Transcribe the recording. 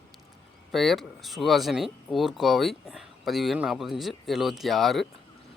பெயர் சுஹாசினி, ஊர் கோவை, பதிவு எண் 4576.